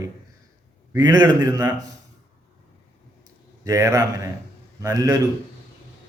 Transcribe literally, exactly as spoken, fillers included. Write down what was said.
വീണ് കിടന്നിരുന്ന ജയറാമിന് നല്ലൊരു.